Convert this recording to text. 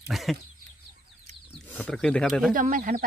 खतरा के देखा त? जम्मै खानु।